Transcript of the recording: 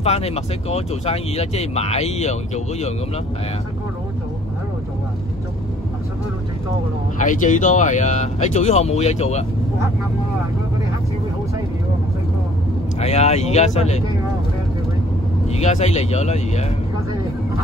翻去墨西哥做生意啦，即係買呢樣做嗰樣咁咯，係啊。墨西哥佬做喺度做啊，建築墨西哥佬最多噶咯。係最多係啊！喺做呢行冇嘢做啊。好黑暗喎，嗰啲黑社會好犀利喎，墨西哥。係啊，而家犀利，好得人驚喎，嗰啲黑社會。而家犀利咗啦，而家。而家犀利。